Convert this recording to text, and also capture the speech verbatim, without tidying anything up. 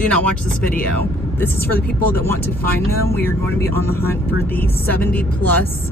Do not watch this video. This is for the people that want to find them. We are going to be on the hunt for the seventy plus.